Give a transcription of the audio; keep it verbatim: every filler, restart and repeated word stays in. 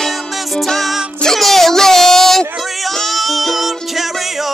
This time Tomorrow! Carry on, carry on.